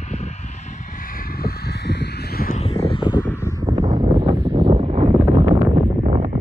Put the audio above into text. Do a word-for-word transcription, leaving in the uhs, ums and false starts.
(no speech)